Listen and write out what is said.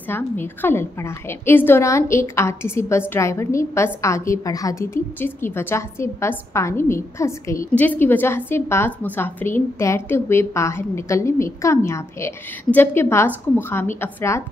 में खलल पड़ा है। इस दौरान एक RTC bus driver ने बस आगे बढ़ा दी थी, जिसकी वजह से बस पानी में फंस गई, जिसकी वजह से बाज़ मुसाफिरीन तैरते हुए बाहर निकलने में कामयाब है, जबकि बाज़ को मुकामी अफराद।